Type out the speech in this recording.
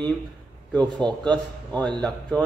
To focus on electronic.